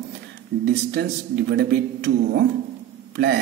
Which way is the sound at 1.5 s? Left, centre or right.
Right.